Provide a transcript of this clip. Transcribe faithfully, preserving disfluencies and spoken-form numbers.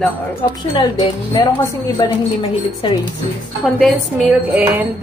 Lang or optional din. Meron kasing iba na hindi mahilig sa raisins. Condensed milk and